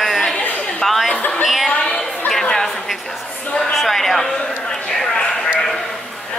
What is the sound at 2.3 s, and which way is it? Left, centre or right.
Chatter, centre.